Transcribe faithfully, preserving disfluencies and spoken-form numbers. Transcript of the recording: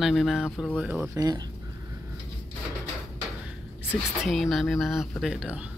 ninety-nine for the little elephant. sixteen ninety-nine for that though.